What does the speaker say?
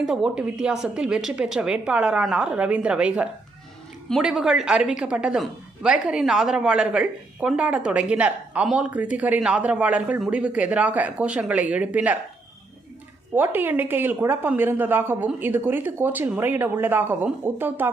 ஓட்டு வித்தியாசத்தில் வெற்றி பெற்ற வேட்பாளரானார் ரவீந்திர வைகர். முடிவுகள் அறிவிக்கப்பட்டதும் வைகரின் ஆதரவாளர்கள் கொண்டாடத் தொடங்கினர். அமோல் கிருத்திகரின் ஆதரவாளர்கள் முடிவுக்கு எதிராக கோஷங்களை எழுப்பினர். ஓட்டு எண்ணிக்கையில் குழப்பம் இருந்ததாகவும் இது குறித்து கோர்ட்டில் முறையிட உள்ளதாகவும் உத்தவ்.